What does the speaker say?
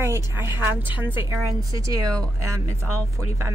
All right, I have tons of errands to do. It's all 45